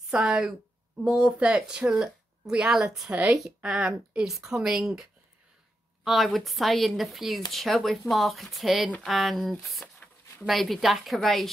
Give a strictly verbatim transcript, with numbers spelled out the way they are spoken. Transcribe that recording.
So more virtual reality um, is coming, I would say, in the future with marketing and maybe decoration.